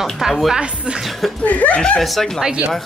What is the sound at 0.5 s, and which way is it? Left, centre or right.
Speech, right.